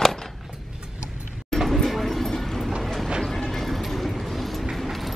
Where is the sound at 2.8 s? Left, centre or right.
Centre.